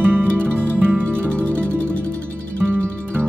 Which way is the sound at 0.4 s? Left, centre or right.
Left.